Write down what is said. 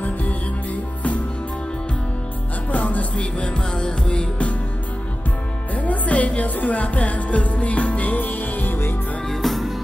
Up on the street where mothers weep, and the saviors who are fast asleep, they wait for you.